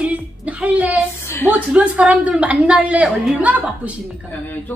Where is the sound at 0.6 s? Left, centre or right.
Right.